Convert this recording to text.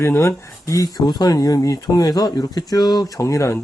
우리는 이 교선 이음이 통해서 이렇게 쭉 정리를 하는데.